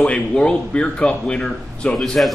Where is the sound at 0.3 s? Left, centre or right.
Centre.